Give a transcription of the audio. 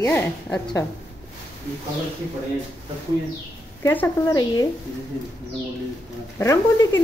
है। अच्छा, ये कलर से पड़े हैं सबको। ये कैसा कलर है ये? रंगोली। रंगोली के।